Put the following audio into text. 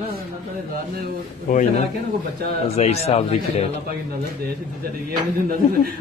اوہی نا۔ ظہیر صاحب دی کریٹ۔ اللہ پاک نظر دے، سدھی چلی گئی، نظر۔